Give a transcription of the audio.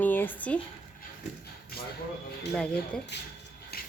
নিয়ে এসেছি ব্যাগেতে।